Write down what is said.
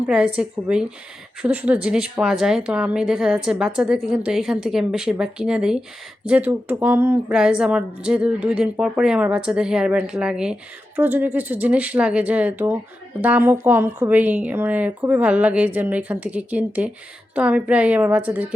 প্রাইসে খুবই সুন্দর সুন্দর জিনিস পাওয়া যায়। তো আমি দেখা যাচ্ছে বাচ্চাদেরকে কিন্তু এইখান থেকে আমি বেশিরভাগ কিনে দিই, যেহেতু একটু কম প্রাইস। আমার যেহেতু 2 দিন পর পরই আমার বাচ্চাদের হেয়ার ব্যান্ড লাগে, প্রয়োজনীয় কিছু জিনিস লাগে, যেহেতু দামও কম, খুবই মানে খুবই ভালো লাগে এই জন্য এখান থেকে কিনতে। তো আমি প্রায় আমার বাচ্চাদেরকে।